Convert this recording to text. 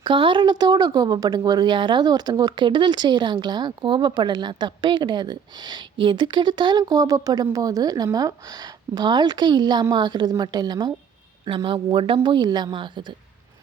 காரணத்தோடு கோபப்படுங்க. ஒரு யாராவது ஒருத்தவங்க ஒரு கெடுதல் செய்கிறாங்களா, கோபப்படலாம், தப்பே கிடையாது. எதுக்கெடுத்தாலும் கோபப்படும் போது நம்ம வாழ்க்கை இல்லாமல் ஆகிறது மட்டும் இல்லாமல் நம்ம உடம்பும் இல்லாமல் ஆகுது.